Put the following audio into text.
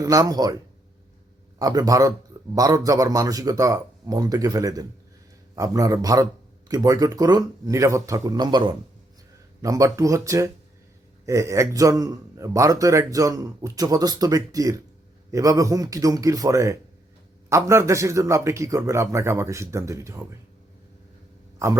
নাম হয়, আপনি ভারত ভারত যাবার মানসিকতা মন থেকে ফেলে দেন। আপনার ভারতকে বয়কট করুন, নিরাপদ থাকুন, number one. Number two হচ্ছে, একজন ভারতের একজন উচ্চপদস্থ ব্যক্তির এভাবে হুমকি ধমকির পরে আপনার দেশের জন্য আপনি কি করবেন, আপনাকে আমাকে সিদ্ধান্ত নিতে হবে। আমরা।